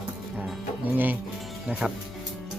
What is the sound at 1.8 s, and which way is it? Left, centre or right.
Speech, centre.